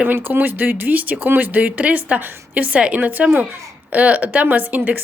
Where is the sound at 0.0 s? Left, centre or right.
Right.